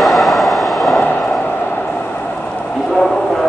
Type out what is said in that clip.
1番。